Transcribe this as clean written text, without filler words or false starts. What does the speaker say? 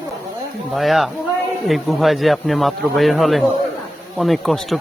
ভাইয়া, এই গুহায় যে আপনি মাত্র বের হলেন, অনেক কষ্ট।